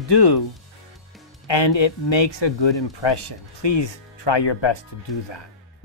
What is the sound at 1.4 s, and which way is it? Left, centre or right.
Speech, left.